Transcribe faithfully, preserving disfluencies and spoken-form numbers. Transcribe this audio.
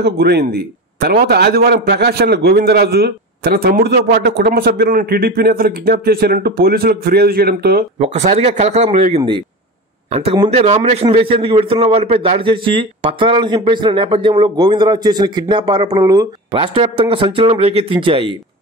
గురైంది. తర్వాత ఆదివారం ప్రకాష్ అన్న గోవిందరాజు తన తమ్ముడితో పాటు కుటుంబ సభ్యులను టీడీపీ నేతలు కిడ్నాప్ చేశారంటూ పోలీసులకు ఫిర్యాదు చేయడంతో ఒక్కసారిగా కలకలం రేగింది. అంతకుముందే నామినేషన్ వేసేందుకు వెళ్తున్న వారిపై దాడి చేసి పత్రాలను చింపేసిన నేపథ్యంలో గోవిందరాజు చేసిన కిడ్నాప్ ఆరోపణలు రాష్ట్ర వ్యాప్తంగా సంచలనం రేకెత్తించాయి.